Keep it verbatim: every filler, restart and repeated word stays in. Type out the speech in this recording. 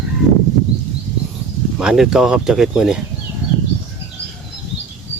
หมานึกเก่าครับเจ้าเพชรมื้อนี้